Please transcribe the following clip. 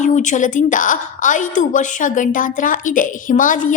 ಜಲದಿಂದ 5 ವರ್ಷ ಗಂಡಾಂತರ ಇದೆ. ಹಿಮಾಲಯ.